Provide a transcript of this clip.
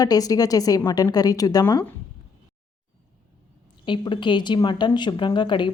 టేస్టీగా చేసే mutton curry చూద్దామా? ఇప్పుడు కేజీ మటన్ శుభ్రంగా కడిగి.